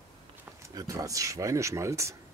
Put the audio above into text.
Etwas Schweineschmalz.